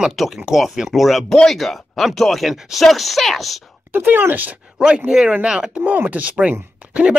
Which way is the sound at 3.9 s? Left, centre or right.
Right.